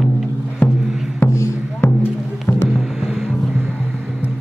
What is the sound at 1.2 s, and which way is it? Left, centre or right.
Music, left.